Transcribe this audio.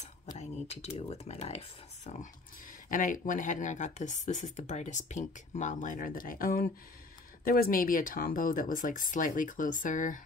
what I need to do with my life. So, and I went ahead and I got this. This is the brightest pink Mildliner that I own. There was maybe a Tombow that was like slightly closer.